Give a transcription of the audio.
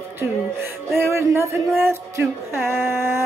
to. There was nothing left to hide.